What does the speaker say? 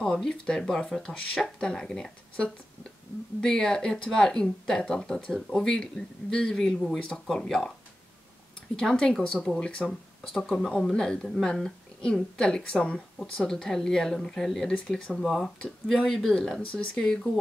Avgifter bara för att ha köpt en lägenhet. Så att det är tyvärr inte ett alternativ. Och vi vill bo i Stockholm, ja. Vi kan tänka oss att bo liksom Stockholm med omnejd, men inte liksom åt Södertälje eller Norrtälje. Det ska liksom vara, typ, vi har ju bilen så det ska ju gå.